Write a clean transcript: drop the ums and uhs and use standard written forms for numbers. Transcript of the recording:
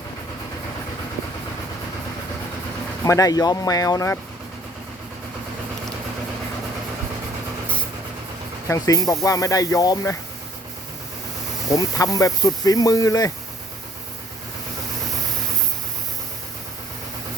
ไม่ได้ย้อมแมวนะครับ ช่างสิงห์บอกว่าไม่ได้ย้อมนะ ผมทำแบบสุดฝีมือเลย